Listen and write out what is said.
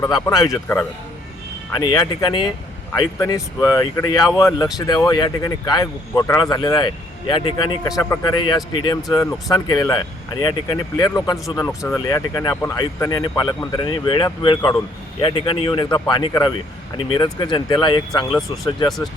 स्पर्धा आपण आयोजित कराव्यात आणि या ठिकाणी आयुक्तांनी इकडे यावं, लक्ष द्यावं. या ठिकाणी काय घोटाळा झालेला आहे, या ठिकाणी कशा प्रकारे या स्टेडियमचं नुकसान केलेलं आहे आणि या ठिकाणी प्लेअर लोकांचं सुद्धा नुकसान झालं. या ठिकाणी आपण आयुक्तांनी आणि पालकमंत्र्यांनी वेळात वेळ काढून या ठिकाणी येऊन एकदा पाहणी करावी आणि मिरजकर जनतेला एक चांगलं सुसज्ज असं.